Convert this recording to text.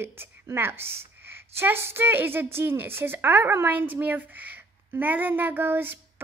Mouse. Chester is a genius. His art reminds me of Melanago's.